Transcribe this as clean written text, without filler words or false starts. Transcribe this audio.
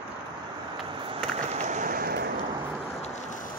(no speech)